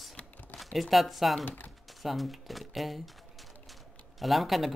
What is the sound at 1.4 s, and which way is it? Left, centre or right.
Speech, left.